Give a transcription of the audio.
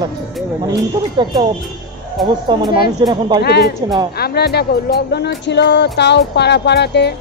মানে ইনকামের তো একটা অবস্থা, মানে মানুষজন এখন বাড়িতে বেরোচ্ছে না। আমরা দেখো লকডাউনও ছিল, তাও পাড়া পাড়াতে।